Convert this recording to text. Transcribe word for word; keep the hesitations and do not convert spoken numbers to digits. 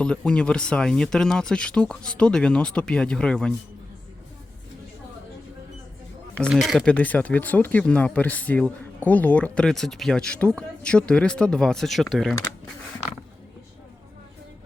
Універсальні тринадцять штук, сто дев'яносто п'ять гривень. Знижка п'ятдесят відсотків на Персіл Колор тридцять п'ять штук, чотириста двадцять чотири.